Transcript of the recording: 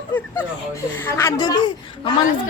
আর যদি আমার।